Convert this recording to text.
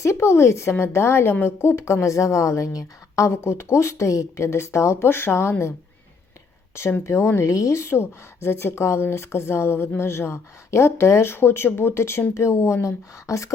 Всі полиці медалями, кубками завалені, а в кутку стоїть п'єдестал пошани. Чемпіон лісу, зацікавлено сказала ведмежа, я теж хочу бути чемпіоном. А